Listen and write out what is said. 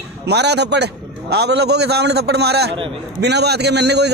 मारा थप्पड़, आप लोगों के सामने थप्पड़ मारा बिना बात के। मैंने कोई।